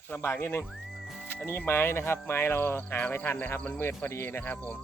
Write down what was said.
ลำบากนิดนึง อันนี้ไม้นะครับ ไม้เราหาไม่ทันนะครับ มันมืดพอดีนะครับผม